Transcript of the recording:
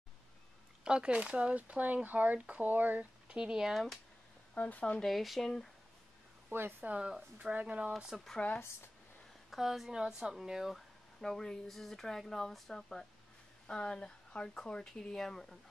Okay, so I was playing hardcore TDM on Foundation with Dragunov suppressed, cause you know it's something new. Nobody uses the Dragunov and stuff, but on hardcore TDM.